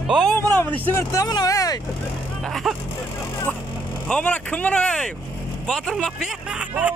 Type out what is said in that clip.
О, мынау не істеп берді мынау, ей? О, мына кім мынау, ей? Батыр мафия.